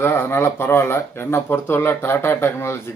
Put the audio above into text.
அதனால் பரவாயில்ல. என்னை பொறுத்தவரை டாடா டெக்னாலஜி.